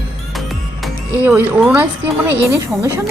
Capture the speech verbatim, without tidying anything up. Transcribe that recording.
এই ওই অরুণ আইসক্রিম মানে এনে সঙ্গে সঙ্গে।